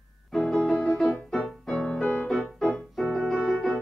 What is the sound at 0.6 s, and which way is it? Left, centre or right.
Keyboard, left.